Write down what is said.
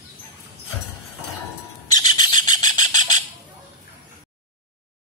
(no speech)